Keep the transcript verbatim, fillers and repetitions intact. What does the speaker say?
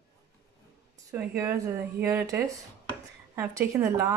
So here's here it is. I've taken the last.